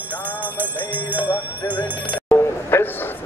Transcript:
This.